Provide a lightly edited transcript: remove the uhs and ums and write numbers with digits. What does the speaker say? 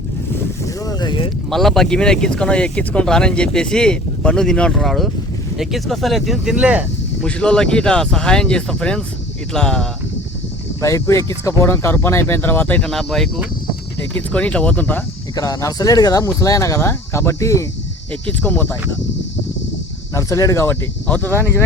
మళ్ళా బగ్గి మీద ఎక్కించుకొని రానని చెప్పేసి బన్ను తినంటున్నాడు. ఎక్కించుకొస్తలే, తినలే. ముసలోళ్ళకి ఇట్లా సహాయం చేస్తా ఫ్రెండ్స్. ఇట్లా బైకు ఎక్కించుకపోవడం కరుపన అయిపోయిన తర్వాత ఇట్లా నా బైకు ఇట్లా ఎక్కించుకొని ఇట్లా పోతుంటా. ఇక్కడ నడచలేడు కదా, ముసలాయన కదా, కాబట్టి ఎక్కించుకొని పోతా. ఇట్లా నడచలేడు కాబట్టి అవుతుందా నిజమే.